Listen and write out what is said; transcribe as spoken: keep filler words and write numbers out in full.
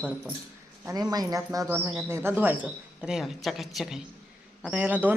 पण आणि महिन्यातनं दोन महिन्यातनं एकदा धुवायचं. तर हे बघा, चकाचक आहे. आता याला दोन.